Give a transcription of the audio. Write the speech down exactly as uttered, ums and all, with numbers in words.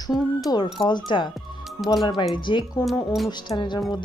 সুন্দর হলটা বলার বাইরে, যে কোনো অনুষ্ঠানের মধ্যে।